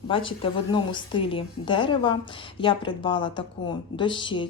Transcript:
Бачите, в одному стилі дерева я придбала таку дощечку.